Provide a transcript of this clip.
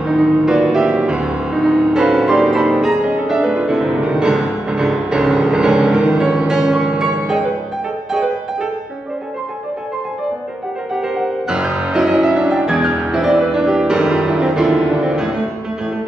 (no speech)